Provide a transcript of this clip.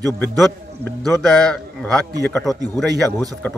जो विद्युत विभाग की ये कटौती हो रही है, अघोषित कटौती।